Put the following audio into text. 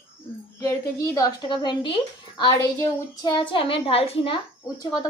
1.5 KG 10 টাকা ভেন্ডি। আর এই যে উচ্ছে আছে, আমি আর ঢালছি না। উচ্ছে কত?